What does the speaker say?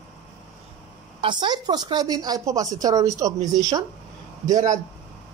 Aside proscribing IPOB as a terrorist organization, there are